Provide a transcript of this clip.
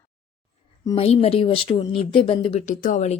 ಮೈ ಮರೆಯುವಷ್ಟು ನಿದ್ದೆ ಬಂದು ಬಿಟ್ಟಿತ್ತು ಅವಳಿಗೆ.